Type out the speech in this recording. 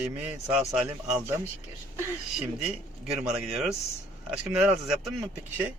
Sağ salim aldım. Şükür. Şimdi Gürmar'a gidiyoruz. Aşkım, neler alacağız? Yaptın mı peki şey?